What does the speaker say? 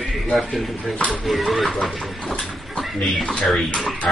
Left in contention for the Village budget. Me, Terry.